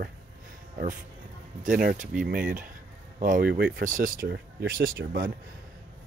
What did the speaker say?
Our dinner to be made while we wait for sister, your sister, bud.